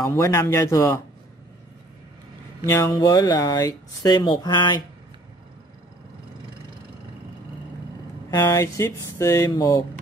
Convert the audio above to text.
Cộng với 5 giai thừa nhân với lại C12 2 shift C1.